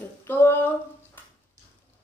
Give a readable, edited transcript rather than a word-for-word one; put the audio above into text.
Itu.